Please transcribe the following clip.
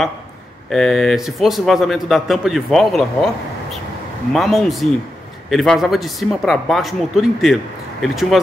Se fosse vazamento da tampa de válvula, ó, mamãozinho. Ele vazava de cima para baixo o motor inteiro. Ele tinha um vazamento.